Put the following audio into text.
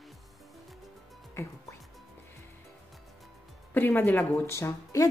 Ecco qui, prima della goccia. E